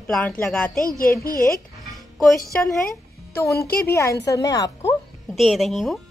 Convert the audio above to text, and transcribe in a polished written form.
Plant लगाते हैं, ये भी एक क्वेश्चन है, तो उनके भी आंसर मैं आपको दे रही हूँ।